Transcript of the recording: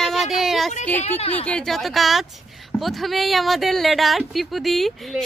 আমাদের আজকের পিকনিকের যত কাজ, প্রথমেই আমাদের লেডার টিপুদি।